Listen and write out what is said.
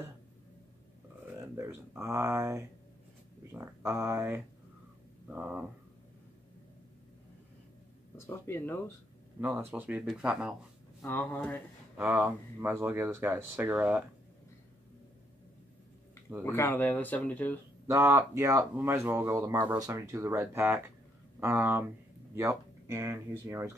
And there's an eye. There's another eye. That's supposed to be a nose? No, that's supposed to be a big fat mouth. Oh, alright. Might as well give this guy a cigarette. What kind are they? The 72s? Yeah, we might as well go with the Marlboro 72, the red pack. Yep. And he's, you know, he's